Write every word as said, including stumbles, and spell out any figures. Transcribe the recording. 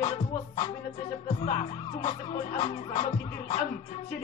توسط بيناتنا جاب كصداع، نتوما صيفطوا الأمن زعما كيدير الأمن. مشي.